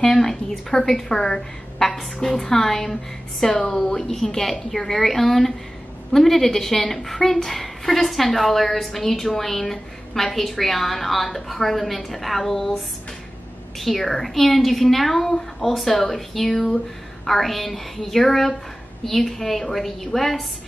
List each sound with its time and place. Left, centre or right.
0.0 s a woman's voice: centre
13.7 s a woman's voice: centre